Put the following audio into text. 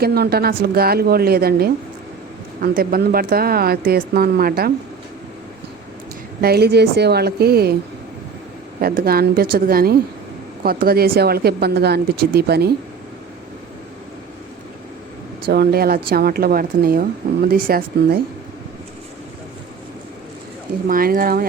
కింద ఉంటాను, అసలు గాలి కూడా లేదండి. అంత ఇబ్బంది పడతా తీస్తున్నాం అనమాట. డైలీ చేసే వాళ్ళకి పెద్దగా అనిపించదు, కానీ కొత్తగా చేసే వాళ్ళకి ఇబ్బందిగా అనిపించింది ఈ పని. చూడండి ఎలా చెమటలు పడుతున్నాయో, ఉమ్మ తీసేస్తుంది. ఇక మా ఆయన గారు.